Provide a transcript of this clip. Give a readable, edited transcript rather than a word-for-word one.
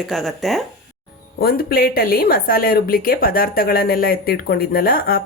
ಬೇಕಾಗತ್ತೆ. ಒಂದು ಪ್ಲೇಟಲ್ಲಿ ಮಸಾಲೆ ರುಬ್ಲಿಕ್ಕೆ ಪದಾರ್ಥಗಳನ್ನೆಲ್ಲ ಎತ್ತಿಟ್ಕೊಂಡಿದ್ನಲ್ಲ, ಆ.